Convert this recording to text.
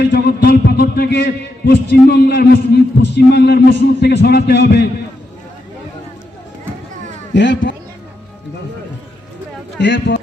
জগদ্দল পাথরটাকে পশ্চিমবাংলার মসনদ থেকে সরাতে হবে। এরপর।